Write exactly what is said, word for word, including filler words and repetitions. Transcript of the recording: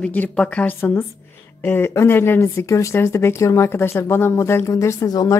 Bir girip bakarsanız e, önerilerinizi, görüşlerinizi de bekliyorum arkadaşlar. Bana model gönderirseniz onlar